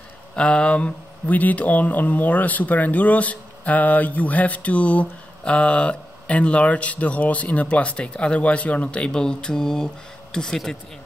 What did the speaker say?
We did on more SuperEnduros. You have to enlarge the holes in a plastic, otherwise you are not able to fit it in.